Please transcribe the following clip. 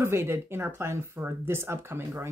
Motivated in our plan for this upcoming growing.